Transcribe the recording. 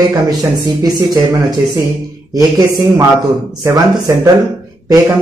Commission CPC chairman వచ్చేసి AK Singh Mathur. Seventh Central Pay.